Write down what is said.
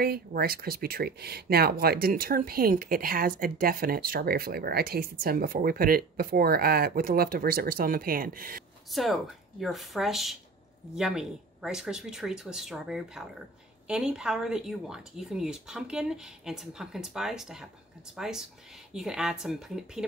Rice Krispie treat. Now, while it didn't turn pink, it has a definite strawberry flavor. I tasted some before we put it, with the leftovers that were still in the pan. So, your fresh, yummy Rice Krispie treats with strawberry powder. Any powder that you want. You can use pumpkin and some pumpkin spice to have pumpkin spice. You can add some peanut